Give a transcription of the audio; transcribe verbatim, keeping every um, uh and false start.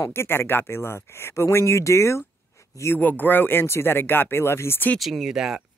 Get that agape love. But when you do, you will grow into that agape love. He's teaching you that.